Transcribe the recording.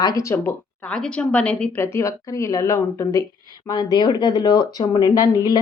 రాగి చెంబు. రాగి చెంబు అనేది ప్రతి ఒక్కరి ఇళ్లలో ఉంటుంది. మన దేవుడి గదిలో చెంబు నిండా నీళ్ళు.